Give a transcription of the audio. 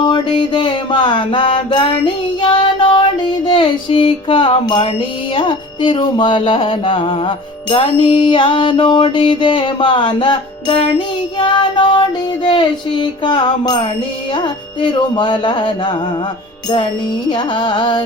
ನೋಡಿದೆ ಮಾನ ದಣಿಯ ನೋಡಿದೆ ಶಿಖಾಮಣಿಯ ತಿರುಮಲನ. ದನಿಯ ನೋಡಿದೆ ಮಾನ ದಣಿಯ ನೋಡಿದೆ ಶಿಖಾಮಣಿಯ ತಿರುಮಲನ ದಣಿಯ.